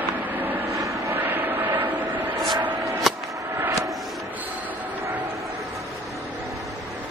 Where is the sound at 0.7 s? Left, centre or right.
Right.